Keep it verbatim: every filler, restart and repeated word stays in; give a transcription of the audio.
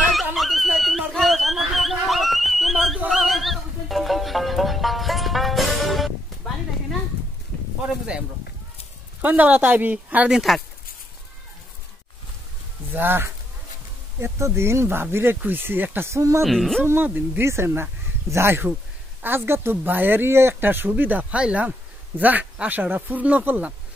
আমার দোষ নাই, তোমার দোষ, আমার দোষ নাই, তোমার দোষ। বাড়ি দেখি না, পরে বুঝাই আমরা। সন্ধ্যাবেলা তো আইবি, সারাদিন থাক। যা, এতদিন ভাবিরে কইছি একটা চুমা দিন, চুমা দিন, দিছে না। যাই হোক, আজকে তো বাইরে একটা সুবিধা পাইলাম, যা আশাটা পূর্ণ করলাম।